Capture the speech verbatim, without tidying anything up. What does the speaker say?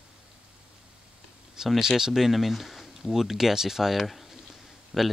Som ni ser så brinner min wood gasifier väldigt.